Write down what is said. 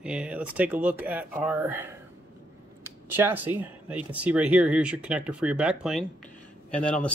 And let's take a look at our chassis. Now you can see right here, here's your connector for your backplane. And then on the